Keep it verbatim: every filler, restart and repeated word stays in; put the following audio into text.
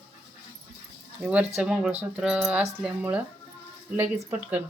हे वरचं मंगळसूत्र असल्यामुळं लगेच पटकन.